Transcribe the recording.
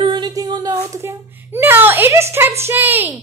Or anything on the alt account? No, it just kept saying.